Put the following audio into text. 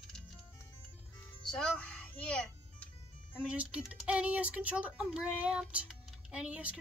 So, yeah. Let me just get the NES controller unwrapped. NES.